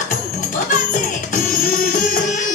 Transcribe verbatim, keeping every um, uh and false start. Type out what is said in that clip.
कुमकुम वाजे.